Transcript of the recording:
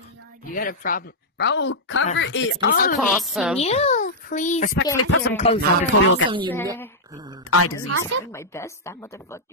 You got a problem. Bro, cover it up. Okay, can you please Respectfully put some clothes on before you'll get eye disease. Trying my best, that motherfucker.